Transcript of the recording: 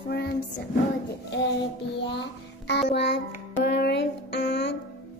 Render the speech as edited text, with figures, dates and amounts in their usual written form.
From Saudi Arabia. I was born and.